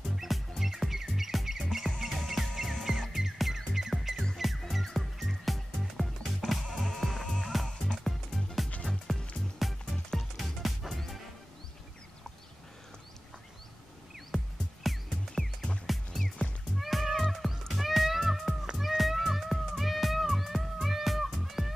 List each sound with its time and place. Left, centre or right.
0.1 s music: centre
14.3 s music: centre
15.4 s music: centre
15.9 s music: centre